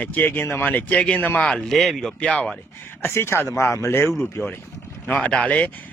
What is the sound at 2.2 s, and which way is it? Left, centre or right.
Speech, centre.